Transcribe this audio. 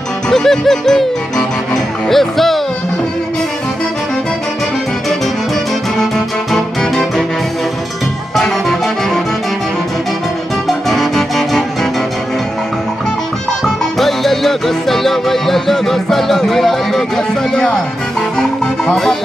Eso. Báilalo, gózalo, báilalo, gózalo, báilalo, gózalo.